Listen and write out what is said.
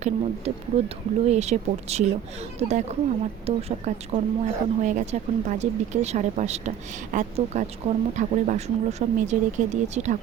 মধ্যে পুরো ধুলো এসে পড়ছিল। তো দেখো আমার তো সব কাজকর্ম এখন হয়ে গেছে। এখন বাজে বিকেল 5:30। এত কাজকর্ম, ঠাকুরের বাসনগুলো সব মেজে রেখে দিয়েছি।